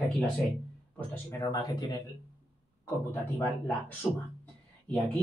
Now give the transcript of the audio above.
Aquí las he puesto así, menos mal que tiene conmutativa la suma. Y aquí.